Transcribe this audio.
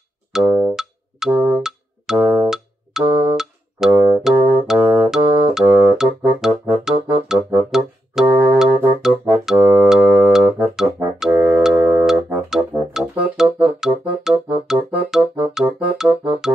(no speech)